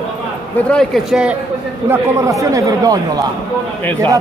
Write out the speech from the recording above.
Vedrai che c'è una colorazione verdognola. Esatto. Che dà